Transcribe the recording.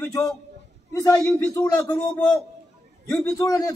Cho, ihsa yingpi tsola karobo, yingpi tsola nü.